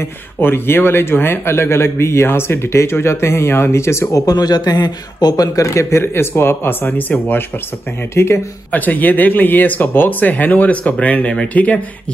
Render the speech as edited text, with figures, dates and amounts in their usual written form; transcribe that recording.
और ये वाले जो हैं अलग अलग भी यहाँ से डिटैच हो जाते हैं, यहाँ नीचे से ओपन हो जाते हैं। ओपन करके फिर इसको आप आसानी से वॉश कर सकते हैं, ठीक है। अच्छा, ये देख लें, ये इसका बॉक्स है, हैनोवर इसका ब्रांड नेम है, ठीक है।